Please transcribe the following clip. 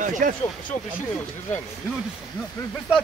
Сейчас. В чем причина его задержания? Минуточку. Представьте.